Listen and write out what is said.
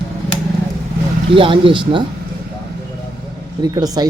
Key on చేసిన. మీరు ఇక్కడ సైజ్.